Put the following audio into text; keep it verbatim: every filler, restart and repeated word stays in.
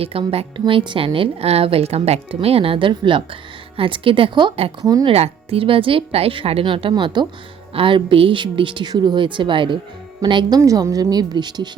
Welcome back to my channel, welcome back to my another vlog. আজকে দেখো এখন রাত্রির বাজে প্রায় সাড়ে নটা মতো, আর বেশ বৃষ্টি শুরু হয়েছে বাইরে, মানে একদম ঝমঝমিয়ে বৃষ্টি।